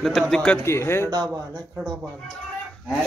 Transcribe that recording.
नहीं, तेरी दिक्कत की है? खड़ा बाल है, खड़ा बाल।